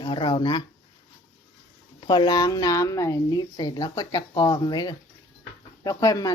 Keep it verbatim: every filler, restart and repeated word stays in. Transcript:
เรานะ พอล้างน้ำไอ้นี้เสร็จแล้วก็จะกรองไว้ แล้วค่อยมา